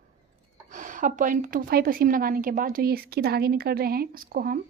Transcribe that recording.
अब 0.25 पर सीम लगाने के बाद जो ये इसकी धागे निकल रहे हैं उसको हम।